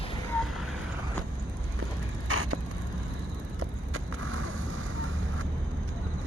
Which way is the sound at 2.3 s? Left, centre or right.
Right.